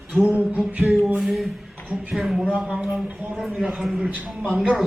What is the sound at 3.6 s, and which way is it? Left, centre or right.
Speech, centre.